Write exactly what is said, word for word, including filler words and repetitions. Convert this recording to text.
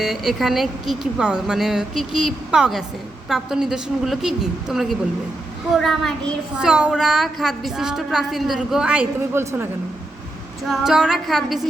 এখানে কি কি পাওয়া, মানে কি কি পাওয়া গেছে, প্রাপ্ত নিদর্শনগুলো কি কি, তোমরা কি বলবে? পোড়ামাটির ফলক। চওড়া খাত বিশিষ্ট প্রাচীন দুর্গ। আই, তুমি বলছো না কেন? চওড়া খাত বিশিষ্ট।